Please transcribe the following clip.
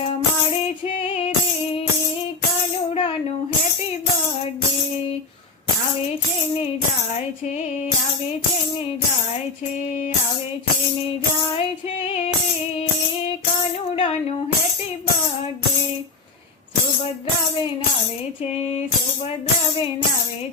રમાડે છે રે, કાનુડાનો હેપી બર્થડે. આવે છે ને જાય છે, આવે છે ને જાય છે, આવે છે ને જાય છે રે, કાનુડાનો હેપી બર્થડે. સુભદ્રાબેન આવે છે, સુભદ્રાબેન આવે.